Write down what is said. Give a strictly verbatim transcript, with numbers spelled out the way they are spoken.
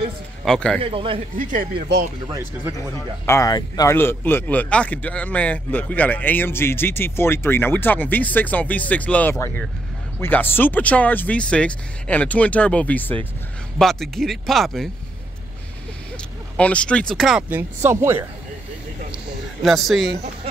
Okay. He ain't gonna let him, he can't be involved in the race because look at what he got. All right. All right. Look, look, look. I can, man, look, we got an A M G G T forty-three. Now, we're talking V six on V six love right here. We got supercharged V six and a twin turbo V six. About to get it popping on the streets of Compton somewhere. Now, see,